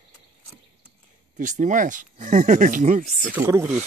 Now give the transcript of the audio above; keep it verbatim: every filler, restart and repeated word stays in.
Ты ж снимаешь? Да. Ну все. Это круг.